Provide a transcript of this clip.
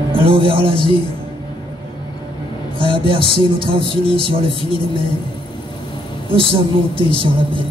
Allons vers l'azur, prêt à bercer notre infini sur le fini des mers. Nous sommes montés sur la belle.